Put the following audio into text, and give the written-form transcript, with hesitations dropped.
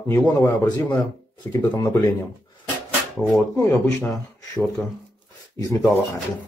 Нейлоновая, абразивная, с каким-то там напылением. Вот. Ну и обычная щетка из металла.